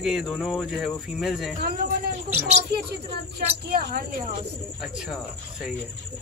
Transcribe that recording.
ये दोनों जो है वो फीमेल्स हैं। हम लोगों ने उनको काफी अच्छी तरह चेक किया हर लिहाज से। अच्छा, सही है।